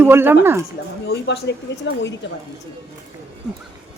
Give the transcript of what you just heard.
বললাম না। আমি ওই পাশে দেখতে গেছিলাম, ওই দিকটা পাঠিয়েছিলাম।